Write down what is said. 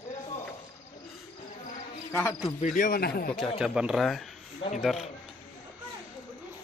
कहा तुम वीडियो बना रहे हो? क्या क्या बन रहा है इधर।